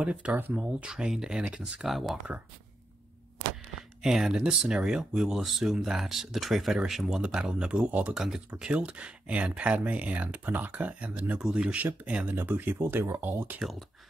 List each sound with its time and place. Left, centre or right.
0.0 s speech: right
0.6 s speech: centre
1.8 s speech: centre
4.0 s speech: centre
7.2 s speech: centre
8.1 s speech: centre
8.5 s speech: centre
12.4 s speech: right
13.6 s speech: centre